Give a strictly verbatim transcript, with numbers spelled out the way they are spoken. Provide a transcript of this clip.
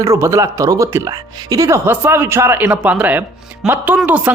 ಎಲ್ಲರೂ ಬದಲಾಗ್ತಾರೋ ಗೊತ್ತಿಲ್ಲ. ಇದೀಗ ಹೊಸ ವಿಚಾರ ಏನಪ್ಪಾ ಅಂದ್ರೆ, ಮತ್ತೊಂದು.